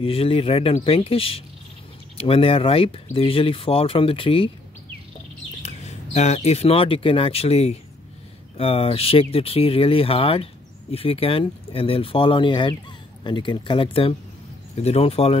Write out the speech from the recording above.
Usually red and pinkish. When they are ripe, they usually fall from the tree. If not, you can actually shake the tree really hard if you can, and they'll fall on your head and you can collect them. If they don't fall